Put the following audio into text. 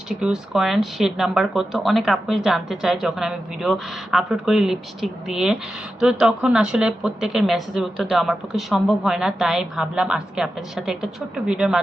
Use করেন, shade number কত। অনেক আপুই জানতে চায় যখন আমি ভিডিও আপলোড করি লিপস্টিক দিয়ে, তো তখন আসলে প্রত্যেকের মেসেজের উত্তর দেওয়া আমার পক্ষে সম্ভব হয় না। তাই ভাবলাম আজকে আপনাদের সাথে একটা ছোট্ট ভিডিওর।